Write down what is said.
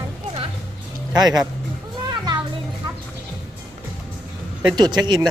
ใช่ไหม ใช่ครับ อยู่ข้างหน้าเราเลยนะครับ เป็นจุดเช็คอินนะ